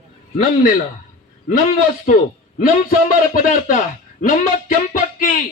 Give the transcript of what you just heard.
ನಮ್ ನೆಲ, ನಮ್ ವಸ್ತು, ನಮ್ ಸಾಂಬಾರ ಪದಾರ್ಥ, ನಮ್ಮ ಕೆಂಪಕ್ಕಿ.